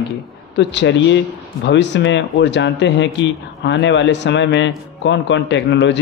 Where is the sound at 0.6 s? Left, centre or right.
Left.